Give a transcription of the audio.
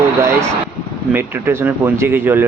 Guys, metro স্টেশনে পৌঁছে গেছি অলরেডি।